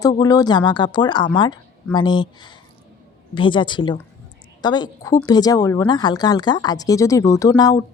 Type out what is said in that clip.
এতগুলো জামা কাপড় আমার মানে ভেজা ছিল, তবে খুব ভেজা বলবো না, হালকা হালকা। আজকে যদি রোদও না।